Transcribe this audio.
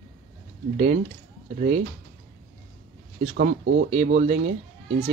रे, इसको हम OA बोल देंगे।